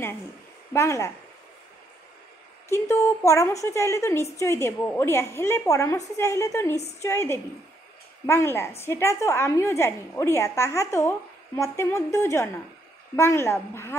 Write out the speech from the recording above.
ନାହିଁ। বাংলা, কিন্তু পরামর্শ চাইলে তো নিশ্চয়ই দেব। ওড়িয়া, ହେଲେ ପରାମର୍ଶ ଚାହିଁଲେ ତ ନିଶ୍ଚୟ ଦେବି। বাংলা, সেটা তো আমিও জানি। ওড়িয়া, ତାହା ତ ମତେ ମଧ୍ୟ ଜଣା। বাংলা।